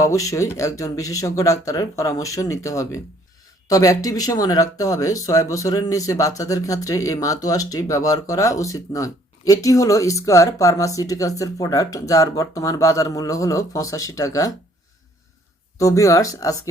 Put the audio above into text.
অবশ্যই একজন বিশেষজ্ঞ ডাক্তারের পরামর্শ নিতে হবে। তবে একটি বিষয় মনে রাখতে হবে, 6 বছরের নিচে বাচ্চাদের ক্ষেত্রে এই মাউথওয়াশটি ব্যবহার করা উচিত নয়। এটি হলো স্কয়ার ফার্মাসিউটিক্যালসের প্রোডাক্ট, যার বর্তমান বাজার মূল্য হলো 85 টাকা। তো ভিউয়ার্স, আজকে।